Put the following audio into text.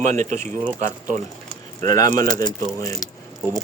Ito siguro karton. Malalaman natin to ngayon.